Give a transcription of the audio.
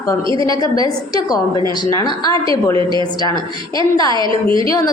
അപ്പം ഇതിനൊക്കെ ബെസ്റ്റ് കോമ്പിനേഷനാണ്, അടിപൊളി ടേസ്റ്റാണ്. എന്തായാലും വീഡിയോ ഒന്ന്